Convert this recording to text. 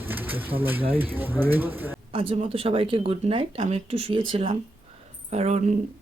তো চলো যাই বেরোই। আজের মতো সবাইকে গুড নাইট। আমি একটু শুয়েছিলাম, কারণ